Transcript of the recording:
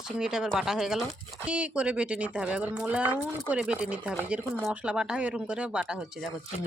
চিংড়িটা এবার বাটা হয়ে গেল। কি করে বেটে নিতে হবে, একবার মোলাউন করে বেটে নিতে হবে, যেরকম মশলা বাটা হয় এরকম করে বাটা হচ্ছে। দেখো চিংড়ি।